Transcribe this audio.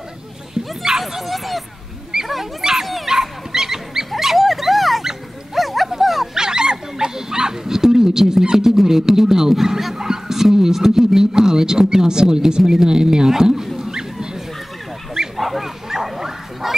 Второй участник категории передал свою эстафетную палочку классу Ольги Смолиной Мята.